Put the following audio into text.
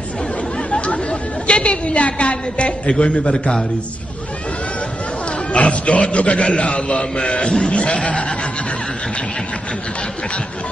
Και τι δουλειά κάνετε; Εγώ είμαι βαρκάρης. Αυτό το καταλάβαμε.